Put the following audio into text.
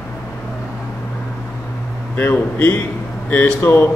Du. Y esto